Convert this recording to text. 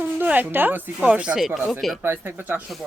সুন্দর একটা কটসেট। ওকে, প্রাইস থাকবে 400।